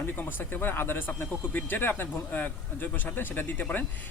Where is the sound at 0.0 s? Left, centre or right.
Left.